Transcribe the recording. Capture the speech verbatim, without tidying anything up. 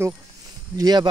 तो ये अब।